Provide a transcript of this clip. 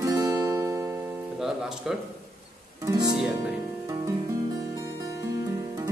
Raw last chord C add 9।